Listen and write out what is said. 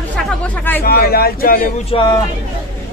শাখা পোশাখা এগুলো। লাল চা, লেবু চা।